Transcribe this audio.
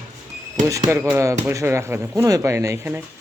পরিষ্কার করা, পরিষ্কার রাখা যায়, কোনো ব্যাপারই না এখানে।